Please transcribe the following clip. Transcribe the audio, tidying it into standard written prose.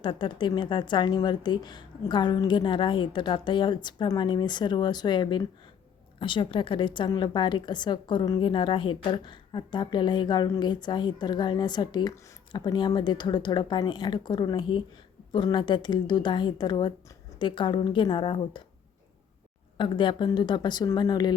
तर ते मी आता चाळणीवरती गाळून घेणार आहे. तर आता याचप्रमाणे मी सर्व सोयाबीन अशा प्रकारे चांगलं बारीक असं करून घेणार आहे. तर आता आपल्याला हे गाळून घ्यायचं आहे. तर गाळण्यासाठी आपण यामध्ये थोडं थोडं पाणी ॲड करूनही पूर्ण त्यातील दूध आहे तर ते काढून घेणार आहोत. अगदी आपण दुधापासून बनवलेलं.